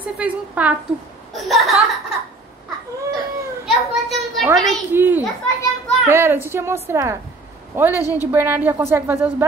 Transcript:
Você fez um pato. Olha aqui. Pera, deixa eu te mostrar. Olha, gente, o Bernardo já consegue fazer os braços.